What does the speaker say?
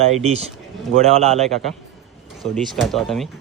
Dish गोड्यावाला आलाय काका, so dish खातो आता मी.